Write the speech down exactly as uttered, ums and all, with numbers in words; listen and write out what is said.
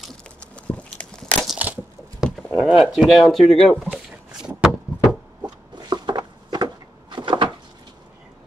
All right, two down, two to go.